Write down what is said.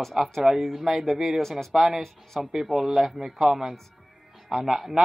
After I made the videos in Spanish, some people left me comments, and